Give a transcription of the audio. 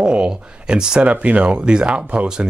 And set up, you know, these outposts in